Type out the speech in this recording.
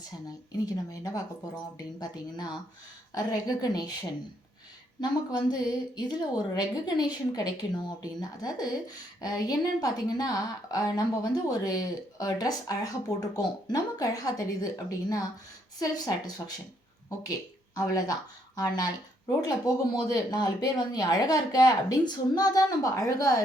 Channel. இன்றைக்கி நம்ம என்ன பார்க்க போகிறோம் அப்படின்னு பார்த்தீங்கன்னா, ரெகக்னேஷன். நமக்கு வந்து இதில் ஒரு ரெகக்னேஷன் கிடைக்கணும் அப்படின்னு, அதாவது என்னன்னு பார்த்தீங்கன்னா, நம்ம வந்து ஒரு ட்ரெஸ் அழகாக போட்டிருக்கோம், நமக்கு அழகாக தெரியுது அப்படின்னா self satisfaction, okay, அவ்வளோதான். ஆனால் ரோட்டில் போகும்போது 4 பேர் வந்து நீ அழகாக இருக்க அப்படின்னு சொன்னால் தான் நம்ம அழகாக.